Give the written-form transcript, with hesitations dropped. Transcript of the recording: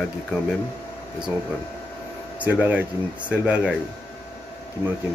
Lage kanmenm, èske w konprann? Sèl bagay ki manke m.